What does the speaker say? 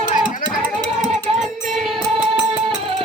ಕಣ್ಣೀರ.